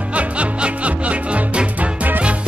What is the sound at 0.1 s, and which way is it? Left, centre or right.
Music, right.